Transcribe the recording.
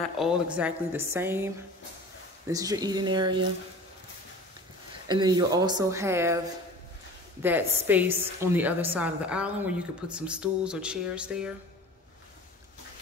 Not all exactly the same. This is your eating area. And then you'll also have that space on the other side of the island where you could put some stools or chairs there.